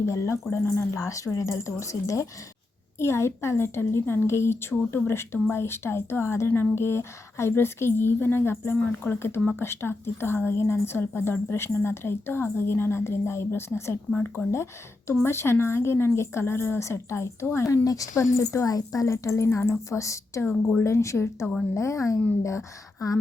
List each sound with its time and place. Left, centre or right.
0.0 s a woman's voice: left
0.9 s a woman's voice: left
20.4 s speech: left
20.8 s a woman's voice: left